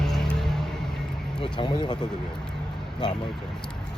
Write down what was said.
이거 장모님 갖다 드려. 나 안 먹을 거야.